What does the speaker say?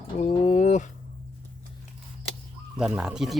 โอ้ ด้านหน้าที่